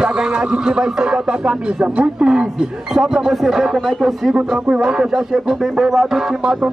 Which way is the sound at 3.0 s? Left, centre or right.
Centre.